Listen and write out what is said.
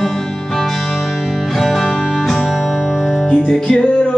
Y te quiero.